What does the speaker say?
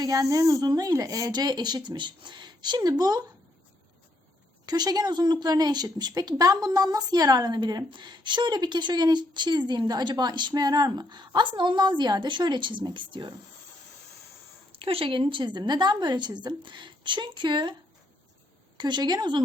Köşegenlerin uzunluğu ile EC eşitmiş. Şimdi bu köşegen uzunluklarına eşitmiş. Peki ben bundan nasıl yararlanabilirim? Şöyle bir köşegeni çizdiğimde acaba işime yarar mı? Aslında ondan ziyade şöyle çizmek istiyorum. Köşegeni çizdim. Neden böyle çizdim? Çünkü köşegen uzunluğu